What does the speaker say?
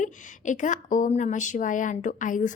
ఇక ఓం నమ శివాయ అంటూ 5